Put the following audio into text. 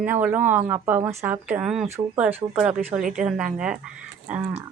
சின்னவளும் அவங்க அப்பாவும் சாப்பிட்டு சூப்பர் சூப்பர் அப்படி சொல்லிட்டு இருந்தாங்க.